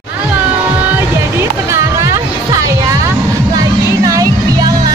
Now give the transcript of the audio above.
Halo, jadi sekarang saya lagi naik biang.